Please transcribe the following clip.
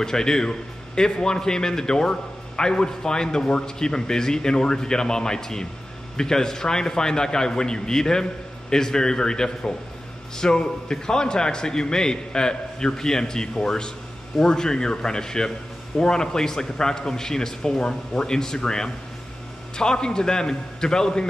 Which I do, if one came in the door, I would find the work to keep him busy in order to get him on my team. Because trying to find that guy when you need him is very, very difficult. So the contacts that you make at your PMT course or during your apprenticeship or on a place like the Practical Machinist Forum or Instagram, talking to them and developing